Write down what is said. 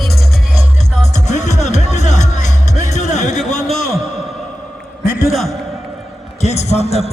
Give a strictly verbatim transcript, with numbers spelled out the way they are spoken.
মিন্টুদা, মিন্টুদা, মিন্টুদা। Music বন্ধ। মিন্টুদা, kicks from the.